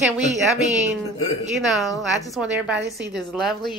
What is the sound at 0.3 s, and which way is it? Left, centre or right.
Speech, right.